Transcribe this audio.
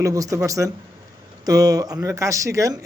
বুঝতে পারছেন। তো আপনারা কাজ শিখেন।